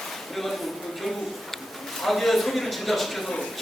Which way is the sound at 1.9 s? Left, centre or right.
Centre.